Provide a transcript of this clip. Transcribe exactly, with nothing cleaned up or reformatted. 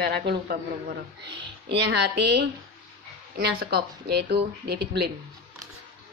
Aku lupa boro-boro. Ini yang hati, ini yang sekop, yaitu David Blaine.